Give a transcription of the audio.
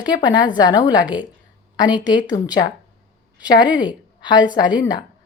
हलकेपणा जाणवू लागेल आणि ते तुमच्या शारीरिक हालचालींना.